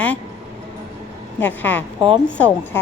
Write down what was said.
เนี่ยค่ะ พร้อมส่งค่ะ